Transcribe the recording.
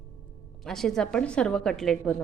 असेच आपण सर्व कटलेट बनवू.